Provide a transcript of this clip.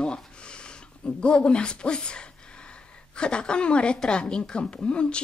Gogu mi-a spus că dacă nu mă retrag din câmpul muncii,